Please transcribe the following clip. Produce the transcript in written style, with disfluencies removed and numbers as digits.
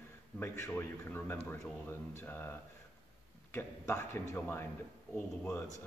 Make sure you can remember it all and get back into your mind all the words.